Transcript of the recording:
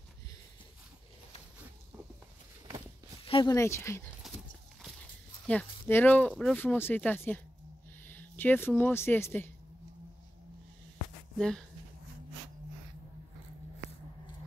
Hai până aici, hai. Ia, de rău, rău frumos, uitați, ia. Ce frumos este. Da.